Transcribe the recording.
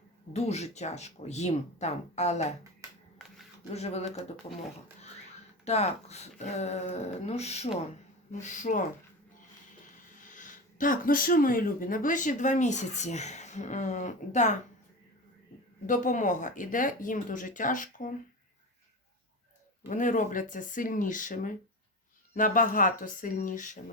Дуже тяжко їм там, але дуже велика допомога. Так, ну що, ну що? Так, ну що, мої любі, найближчі 2 місяці. Да, допомога іде, їм дуже тяжко. Вони робляться сильнішими, набагато сильнішими.